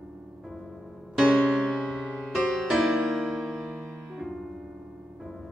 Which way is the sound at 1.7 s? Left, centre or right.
Centre.